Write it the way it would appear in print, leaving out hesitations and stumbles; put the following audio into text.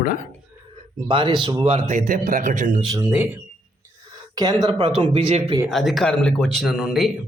కూడా భారీ శుభవార్త అయితే ప్రకటించింది. కేంద్ర ప్రభుత్వం బీజేపీ అధికారంలోకి వచ్చిన నుండి.